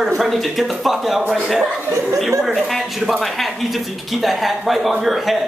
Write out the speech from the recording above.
Pregnant, get the fuck out right now. If you're wearing a hat, you should have bought my hat adhesive so you can keep that hat right on your head.